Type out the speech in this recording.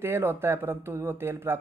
तेल होता है, परंतु वो तेल प्राप्त।